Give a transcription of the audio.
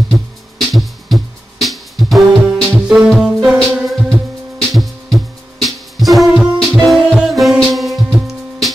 I suffer so many.